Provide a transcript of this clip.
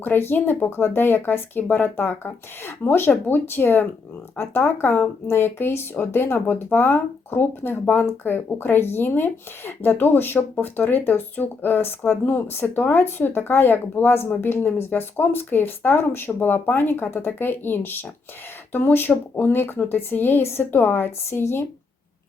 України покладе якась кібератака. Може бути атака на якийсь один або два крупних банки України для того, щоб повторити ось цю складну ситуацію, така як була з мобільним зв'язком, з Київстаром, що була паніка та таке інше. Тому, щоб уникнути цієї ситуації,